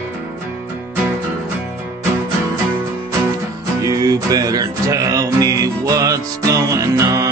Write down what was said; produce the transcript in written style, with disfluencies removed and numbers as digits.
You better tell me what's going on.